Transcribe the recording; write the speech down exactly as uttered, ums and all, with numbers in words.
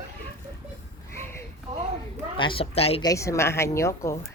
Pasok tayo, guys, samahan niyo ko.